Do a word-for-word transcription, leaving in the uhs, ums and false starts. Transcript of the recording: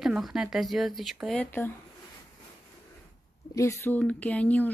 Это мохнатая звездочка, это рисунки, они уже.